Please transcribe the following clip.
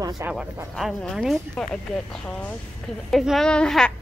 Want that water bottle. I want it for a good cause. Because if my mom had